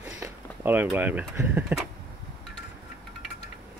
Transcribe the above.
I don't blame you.